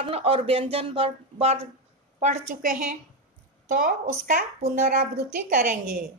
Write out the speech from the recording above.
और व्यंजन वर्ण पढ़ चुके हैं, तो उसका पुनरावृत्ति करेंगे।